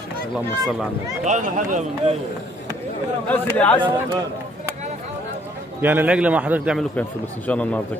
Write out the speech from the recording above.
اللهم صل على النبي. أنا حاجة من جوه. نزل يا عسل. يعني العجلة مع حضرتك تعملوا كام فلوس ان شاء الله النهارده؟